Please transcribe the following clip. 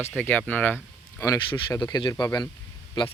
থেকে আপনারা অনেক সুস্বাদু খেজুর পাবেন। প্লাস।